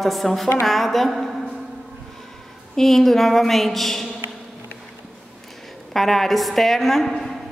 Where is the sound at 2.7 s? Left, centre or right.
Centre.